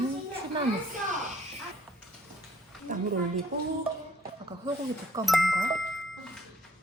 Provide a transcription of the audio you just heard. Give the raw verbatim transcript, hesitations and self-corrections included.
취나물. 나물 올리고 아까 소고기 볶아놓은 거.